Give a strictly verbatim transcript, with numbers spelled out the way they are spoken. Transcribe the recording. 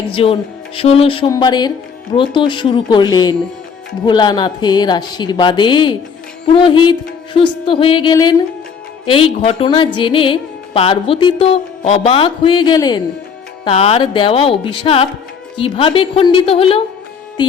একজন ষোলো সোমবারের ব্রত শুরু করলেন। ভোলানাথের আশীর্বাদে পুরোহিত সুস্থ হয়ে গেলেন। এই ঘটনা জেনে পার্বতী তো অবাক হয়ে গেলেন, তার দেওয়া অভিশাপ কিভাবে খণ্ডিত হলো।